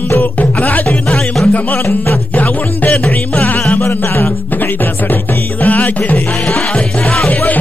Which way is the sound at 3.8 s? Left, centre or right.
Left.